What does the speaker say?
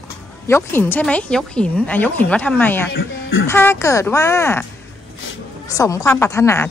ยกหินใช่ไหมยกหินอ่ะยกหินว่าทำไมอ่ะ ถ้าเกิดว่า สมความปรารถนา